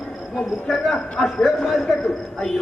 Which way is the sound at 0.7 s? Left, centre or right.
Centre.